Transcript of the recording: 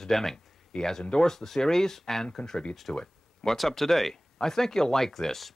Deming. He has endorsed the series and contributes to it. What's up today? I think you'll like this.